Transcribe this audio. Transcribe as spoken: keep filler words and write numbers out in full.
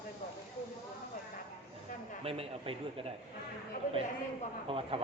ไปบอกหลวงปู่หลวงปู่ไม่ค่อยกลับท่านก็ ไม่ไม่เอาไปด้วยก็ได้ เอาไปด้วยอันหนึ่งบ่ค่ะ เพราะว่าถ